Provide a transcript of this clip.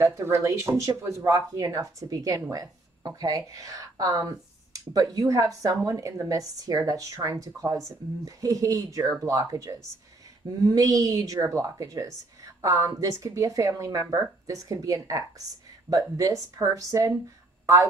That the relationship was rocky enough to begin with, okay? But you have someone in the midst here that's trying to cause major blockages, major blockages. This could be a family member. This could be an ex. But this person, I